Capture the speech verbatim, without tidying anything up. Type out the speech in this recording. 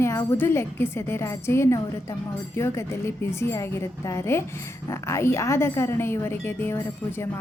ಯಾವುದು ಲೆಕ್ಕಿಸದೆ ರಾಜಯ್ಯನವರು ತಮ್ಮ ಉದ್ಯೋಗದಲ್ಲಿ ಬ್ಯುಸಿಯಾಗಿರುತ್ತಾರೆ. ಆದ ಕಾರಣ ಇವರಿಗೆ ದೇವರ ಪೂಜೆ.